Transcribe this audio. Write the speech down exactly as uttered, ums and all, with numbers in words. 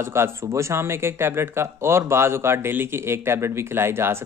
औकात सुबह शाम एक एक टैबलेट का और बाज़ औकात डेली की एक टैबलेट भी खिलाई जा सकती।